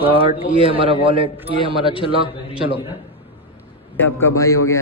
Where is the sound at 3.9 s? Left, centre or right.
Centre.